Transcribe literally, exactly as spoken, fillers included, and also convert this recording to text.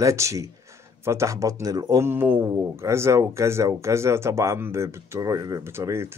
فتح بطن الأم وكذا وكذا وكذا، طبعا بطريقة.